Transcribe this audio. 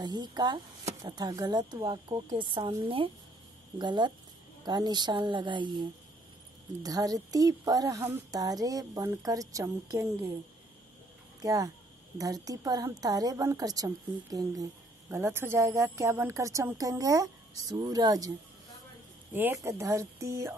सही का तथा गलत वाक्यों के सामने गलत का निशान लगाइए। धरती पर हम तारे बनकर चमकेंगे। क्या धरती पर हम तारे बनकर चमकेंगे? गलत हो जाएगा। क्या बनकर चमकेंगे? सूरज। एक धरती।